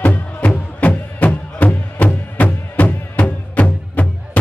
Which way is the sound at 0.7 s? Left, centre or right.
Left.